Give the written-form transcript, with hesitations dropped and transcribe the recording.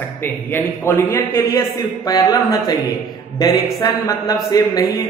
सकते हैं। यानी कोलिनियर के लिए सिर्फ पैरेलल होना चाहिए, डायरेक्शन मतलब सेम नहीं।